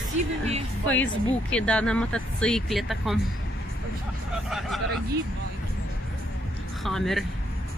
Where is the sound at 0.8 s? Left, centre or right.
Centre.